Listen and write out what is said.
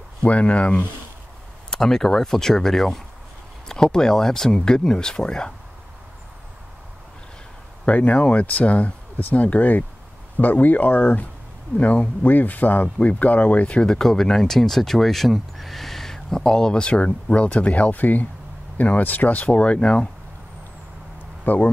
When I make a rifle chair video, hopefully I'll have some good news for you. Right now, it's not great, but we are, you know, we've got our way through the COVID-19 situation. All of us are relatively healthy. You know, it's stressful right now, but we're